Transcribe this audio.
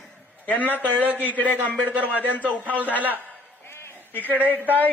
यांना कळलं की इकडे एक आंबेडकरवाद्यांचा उठाव झाला. इकडे एकदा.